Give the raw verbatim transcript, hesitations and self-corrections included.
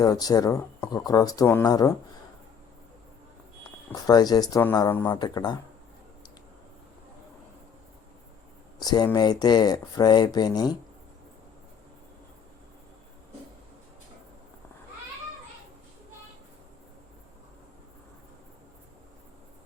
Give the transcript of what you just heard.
వచ్చారు, ఒక్కొక్కరు వస్తూ ఉన్నారు, ఫ్రై చేస్తూ ఉన్నారు అనమాట. ఇక్కడ సేమియా అయితే ఫ్రై అయిపోయినాయి.